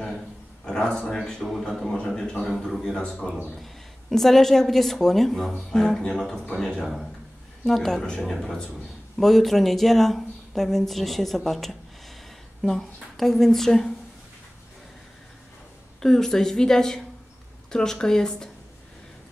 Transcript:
Raz, a jak się uda, to może wieczorem drugi raz kolor. Zależy, jak będzie schło, nie? No, a jak nie, no to w poniedziałek. Jutro No tak. się nie pracuje. Bo jutro niedziela, tak więc, że się zobaczy. No, tak więc, że tu już coś widać. Troszkę jest.